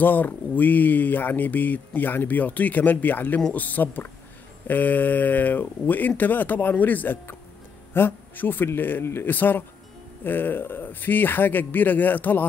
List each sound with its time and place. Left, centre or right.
0.0 s speech: left